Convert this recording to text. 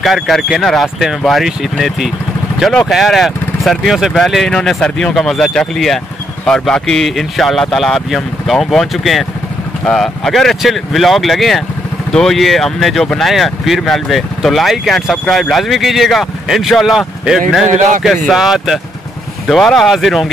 कर करके ना रास्ते में बारिश इतने थी। चलो खैर है, सर्दियों से पहले इन्होंने सर्दियों का मज़ा चख लिया है। और बाकी इंशाअल्लाह ताला अभी हम गांव पहुंच चुके हैं। अगर अच्छे व्लॉग लगे हैं तो ये हमने जो बनाए हैं पीर महल पे, तो like and subscribe लाजमी कीजिएगा। इंशाअल्लाह एक नए व्लॉग के साथ दोबारा हाजिर होंगे।